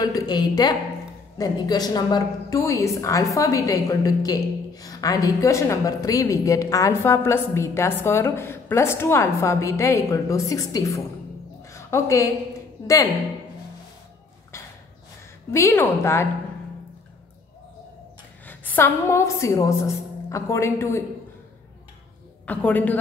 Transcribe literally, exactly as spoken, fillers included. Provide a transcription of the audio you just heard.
To eight. Then equation number two is alpha beta equal to k, and equation number three we get alpha plus beta square plus two alpha beta equal to sixty-four. Okay, then we know that sum of zeros according to according to the